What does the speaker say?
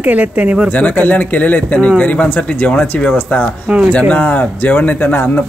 केलेत त्यांनी भरपूर. जनकल्याण केलेले आहेत त्यांनी. गरिबांसाठी जेवणाची व्यवस्था, ज्यांना जेवण नाही त्यांना अन्न.